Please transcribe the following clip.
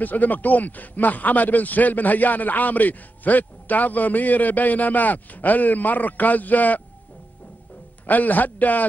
سعود المكتوم مع حمد بن سهيل بن هيان العامري في التضمير، بينما المركز الهدى.